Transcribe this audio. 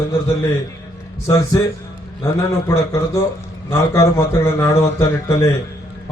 ಸಂದರ್ಭದಲ್ಲಿ ಸಲ್ಲಿಸಿ ನನ್ನನ್ನು ಕೂಡ ಕರೆದು ನಾಲ್ಕಾರು ಮಾತುಗಳನ್ನು ಆಡುವಂತ ನಿಟ್ಟಲ್ಲಿ.